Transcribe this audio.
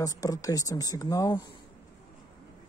Сейчас протестим сигнал.